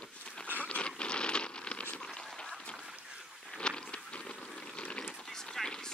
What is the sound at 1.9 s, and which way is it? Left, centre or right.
Goose, centre.